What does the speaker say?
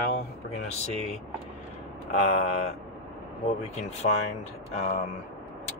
We're gonna see what we can find.